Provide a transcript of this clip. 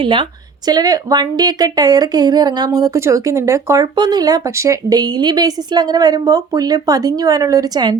ഇല്ല. ചിലർ വണ്ടിയൊക്കെ ടയർ കയറി ഇറങ്ങാമോ എന്നൊക്കെ ചോദിക്കുന്നുണ്ട്. കുഴപ്പമൊന്നുമില്ല, പക്ഷേ ഡെയിലി ബേസിസിൽ അങ്ങനെ വരുമ്പോൾ പുല്ല് പതിഞ്ഞു പോകാനുള്ളൊരു ചാൻസ്.